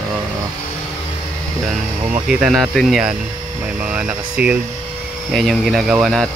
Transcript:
So, yan, kung makita natin yan, may mga nakasealed. Yan yung ginagawa natin.